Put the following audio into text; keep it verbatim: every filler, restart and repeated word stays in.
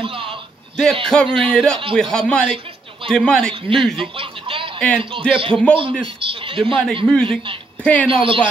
They're covering it up with harmonic, demonic music, and they're promoting this demonic music, paying all of our